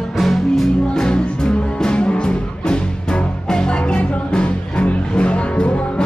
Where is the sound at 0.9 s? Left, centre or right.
Centre.